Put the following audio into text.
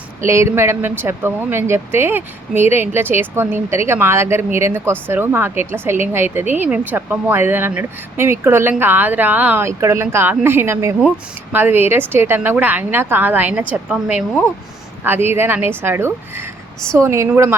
లేదు మేడం మేము చెప్పము, మేము చెప్తే మీరే ఇంట్లో చేసుకొని తింటారు, ఇక మా దగ్గర మీరెందుకు వస్తారు, మాకు ఎట్లా సెల్లింగ్ అవుతుంది, మేము చెప్పము అది అని అన్నాడు. మేము ఇక్కడ వాళ్ళం కాదురా, ఇక్కడ వాళ్ళం కాదు నాయనా, మేము మాది వేరే స్టేట్ అన్నా కూడా అయినా కాదు, అయినా చెప్పం మేము అది ఇది అని అనేసాడు. సో నేను కూడా.